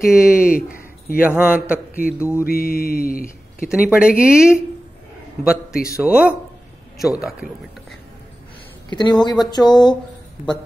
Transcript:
के यहां तक की दूरी कितनी पड़ेगी? 3214 किलोमीटर। कितनी होगी बच्चों?